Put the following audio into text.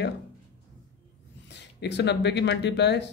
190 की मल्टीप्लाई।